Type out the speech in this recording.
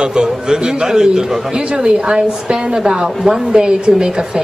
だと全然何言ってるか分かんない。 Usually I spend about one day to make a face.